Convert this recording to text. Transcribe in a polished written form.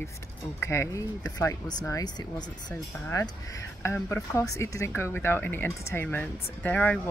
Okay, the flight was nice, it wasn't so bad, but of course it didn't go without any entertainment. There I